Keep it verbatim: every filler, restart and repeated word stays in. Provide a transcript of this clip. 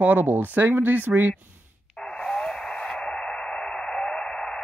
Portable seventy-three.